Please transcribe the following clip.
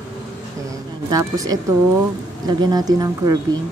Ayan. Tapos ito, lagyan natin ng curving.